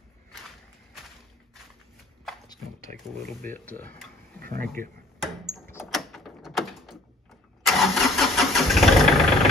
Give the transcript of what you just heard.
It's going to take a little bit to crank it.